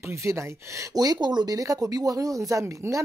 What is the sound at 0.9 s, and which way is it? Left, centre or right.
Speech, right.